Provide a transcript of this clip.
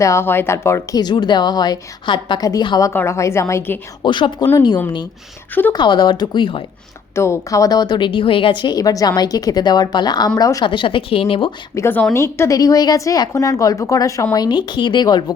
দেওয়া হয়, তারপর খেজুর দেওয়া হয়, হাত পাখা দিয়ে হাওয়া করা হয় জামাইকে, ওসব কোনো নিয়ম নেই, শুধু খাওয়া দাওয়াটুকুই হয়। তো খাওয়া দাওয়া তো রেডি হয়ে গেছে, এবার জামাইকে খেতে দেওয়ার পালা। আমরাও সাথে সাথে খেয়ে নেব, because অনেকটা দেরি হয়ে গেছে, এখন আর গল্প করার সময় নেই, খেয়ে দিয়ে গল্প।